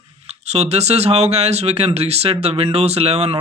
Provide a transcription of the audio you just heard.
So this is how guys we can reset the Windows 11.